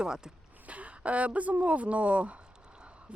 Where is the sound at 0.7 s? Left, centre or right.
Right.